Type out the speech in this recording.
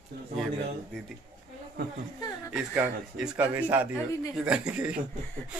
ये मेरी दीदी, इसका भी शादी किधर गई।